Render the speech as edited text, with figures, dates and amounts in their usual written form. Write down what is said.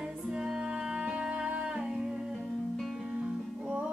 Desire.